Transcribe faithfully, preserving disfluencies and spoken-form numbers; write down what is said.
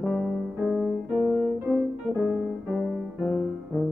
(no speech)